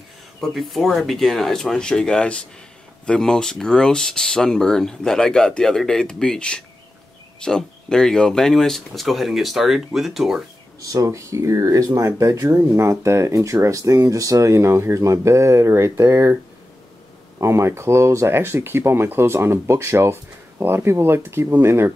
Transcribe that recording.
But before I begin, I just want to show you guys the most gross sunburn that I got the other day at the beach. So, there you go. But anyways, let's go ahead and get started with the tour. So here is my bedroom. Not that interesting. Just so you know, here's my bed right there. All my clothes. I actually keep all my clothes on a bookshelf. A lot of people like to keep them in their